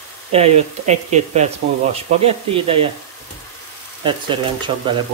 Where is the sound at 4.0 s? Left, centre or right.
Centre.